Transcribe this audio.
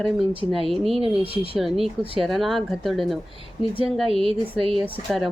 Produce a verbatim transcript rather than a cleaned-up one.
ఆక్రమించినాయి. నేను నీ శిష్యుడు, నీకు శరణాగతుడను. నిజంగా ఏది శ్రేయస్కరమో.